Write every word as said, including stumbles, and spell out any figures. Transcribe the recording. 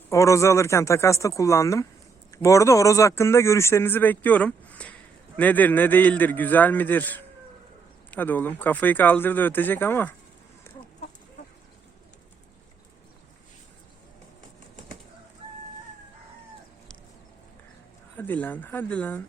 Horozu alırken takasta kullandım. Bu arada horoz hakkında görüşlerinizi bekliyorum. Nedir, ne değildir, güzel midir? Hadi oğlum, kafayı kaldırdı, ötecek ama. Hadi lan, hadi lan.